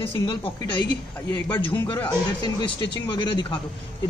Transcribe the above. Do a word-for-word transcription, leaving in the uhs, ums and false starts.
Single pocket आएगी। ये एक बार झूम करो, अंदर से इनको स्टिचिंग वगैरह दिखा दो। ये।